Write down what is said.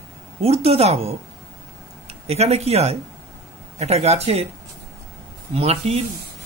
ঊর্ধ্বধাবক, এখানে কি হয়, একটা গাছের মাটির